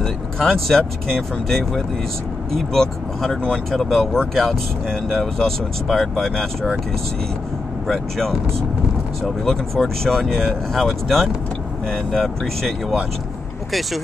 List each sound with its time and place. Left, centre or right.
0.0 s speech: centre
7.9 s speech: centre
9.4 s speech: centre